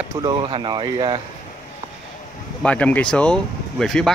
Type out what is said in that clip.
Thủ đô Hà Nội 300 cây số về phía bắc.